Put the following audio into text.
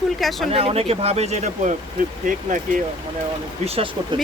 Full cash on delivery. মানে অনেকে ভাবে যে এটা ফেক নাকি, মানে অনেক বিশ্বাস করতে।